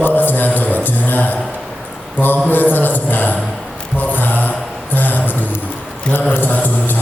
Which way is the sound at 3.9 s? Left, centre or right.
Left.